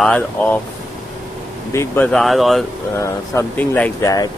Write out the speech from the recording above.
Of Big Bazaar or something like that.